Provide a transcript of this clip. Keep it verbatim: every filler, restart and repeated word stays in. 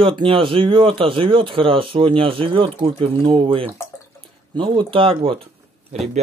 Не оживет, оживет хорошо, не оживет, купим новые. Ну вот так вот, ребята.